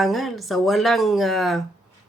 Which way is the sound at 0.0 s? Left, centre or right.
Centre.